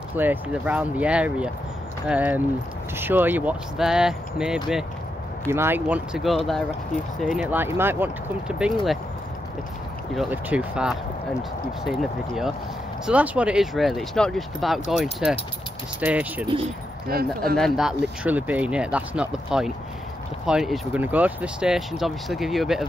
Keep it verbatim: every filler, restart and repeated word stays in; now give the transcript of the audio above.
Places around the area um, to show you what's there. Maybe you might want to go there after you've seen it. Like you might want to come to Bingley if you don't live too far and you've seen the video. So that's what it is really. It's not just about going to the stations and then, and then that literally being it. That's not the point. The point is we're gonna go to the stations, obviously give you a bit of